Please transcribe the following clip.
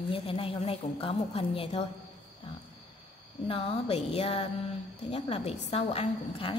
Như thế này, hôm nay cũng có một hình vậy thôi. Đó. Nó bị thứ nhất là bị sâu ăn cũng khá là.